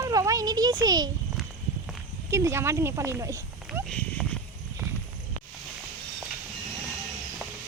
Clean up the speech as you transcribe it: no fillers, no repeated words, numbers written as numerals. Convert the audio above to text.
আমার বাবা এনে দিয়েছে, কিন্তু জামাটা নেপালি নয়।